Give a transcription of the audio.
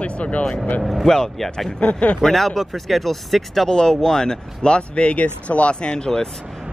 Still going, but... Well, yeah, technically. We're now booked for schedule 6001, Las Vegas to Los Angeles.